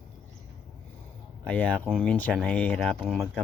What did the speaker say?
Kaya kung minsan nahihirapang.